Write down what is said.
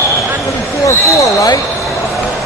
4-4, right?